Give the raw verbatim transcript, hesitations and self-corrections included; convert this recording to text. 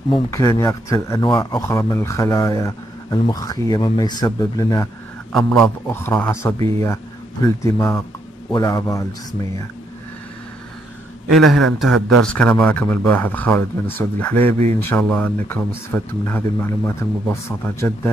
ممكن يقتل أنواع أخرى من الخلايا المخية، مما يسبب لنا أمراض أخرى عصبية في الدماغ والأعضاء الجسمية. إلى هنا انتهى الدرس. كان معكم الباحث خالد بن سعود الحليبي. إن شاء الله أنكم استفدتم من هذه المعلومات المبسطة جدا.